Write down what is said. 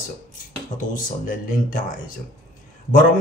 هتوصل للي انت عايزه. برامج.